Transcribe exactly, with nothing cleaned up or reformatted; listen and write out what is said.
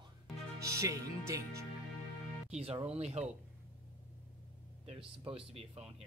Shane Danger. He's our only hope. There's supposed to be a phone here.